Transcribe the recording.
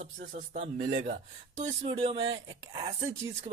सबसे सस्ता मिलेगा। तो इस वीडियो में एक ऐसी चीज के